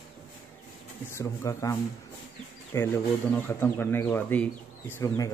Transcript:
इस रूम का काम पहले वो दोनों ख़त्म करने के बाद ही इस रूम में।